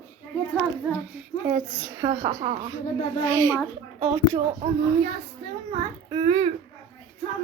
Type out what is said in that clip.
Yeter zaten. Evet. Şöyle bebeğim var. Yastığım var. Tam.